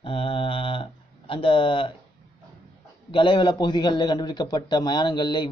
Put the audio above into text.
அந்த கலைவள பகுதிகளில் கண்டுபிடிக்கப்பட்ட மயானங்களில்.